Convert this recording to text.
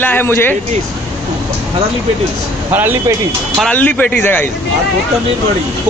है मुझे फराली patties, फराली patties, फराली patties है गाइस। और कोथिंबीर बड़ी।